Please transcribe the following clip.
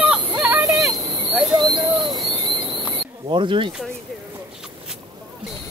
Where are they? I don't know. Water drink.